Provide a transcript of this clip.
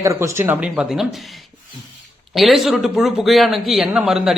Question அப்படின்னு பார்த்தீங்கன்னா, இலை சுருட்டு புழு புகையானுக்கு என்ன மருந்து?